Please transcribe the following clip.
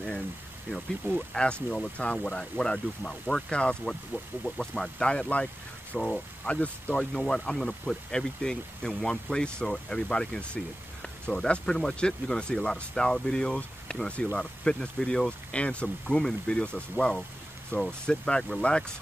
And you know, people ask me all the time what I do for my workouts, what's my diet like. So I just thought, you know what, I'm gonna put everything in one place so everybody can see it. So that's pretty much it. You're gonna see a lot of style videos, you're gonna see a lot of fitness videos, and some grooming videos as well. So sit back, relax.